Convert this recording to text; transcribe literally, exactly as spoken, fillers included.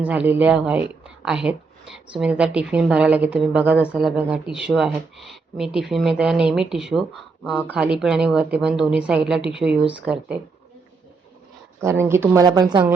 झालेले आहे आहेत. सो मी त्याचा टिफिन भरायला की तुम्ही बघत असाल, बघा टिश्यू आहेत. मी टिफिनमध्ये त्याला नेहमी टिश्यू खाली पण आणि वरती पण दोन्ही साईडला टिश्यू यूज करते, कारण की तुम्हाला पण चांगलं.